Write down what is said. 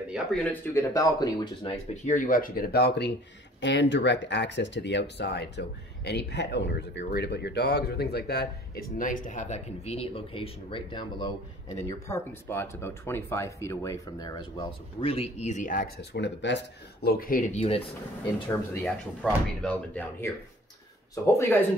The upper units do get a balcony, which is nice, but here you actually get a balcony and direct access to the outside. So any pet owners, if you're worried about your dogs or things like that, it's nice to have that convenient location right down below, and then your parking spot's about 25 feet away from there as well. So really easy access, one of the best located units in terms of the actual property development down here. So hopefully you guys enjoyed.